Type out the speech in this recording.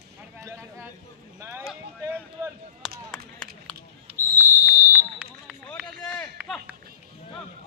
9, 10, 12.